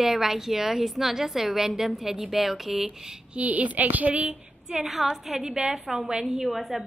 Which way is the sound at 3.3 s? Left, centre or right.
Right.